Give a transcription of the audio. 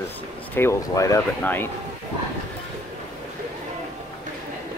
These tables light up at night.